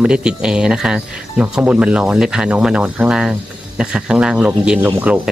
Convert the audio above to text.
ไม่ได้ติดแอร์นะคะนอนข้างบนมันร้อนเลยพาน้องมานอนข้างล่างนะคะ ข้างล่างลมเย็นลมโกรก